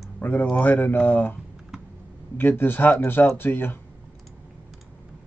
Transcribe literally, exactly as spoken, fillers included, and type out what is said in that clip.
We're gonna go ahead and, uh, get this hotness out to you.